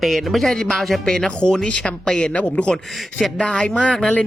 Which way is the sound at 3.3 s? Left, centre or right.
Centre.